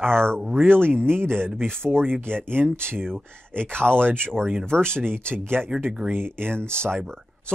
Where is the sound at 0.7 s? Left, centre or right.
Right.